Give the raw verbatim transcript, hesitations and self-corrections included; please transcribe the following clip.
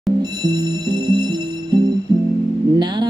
Not.